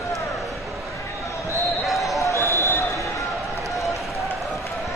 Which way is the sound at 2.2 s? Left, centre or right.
Left.